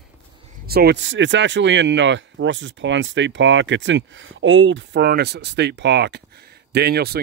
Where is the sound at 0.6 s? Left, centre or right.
Right.